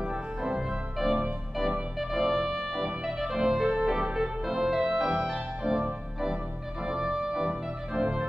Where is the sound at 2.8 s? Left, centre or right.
Centre.